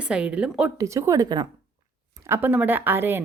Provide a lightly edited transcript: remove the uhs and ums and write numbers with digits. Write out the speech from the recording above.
സൈഡിലും ഒട്ടിച്ചു കൊടുക്കണം. അപ്പം നമ്മുടെ അരയൻ.